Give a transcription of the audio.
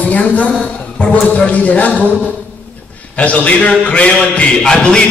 Confianza, por vuestro liderazgo. As a leader, creo en ti. I believe.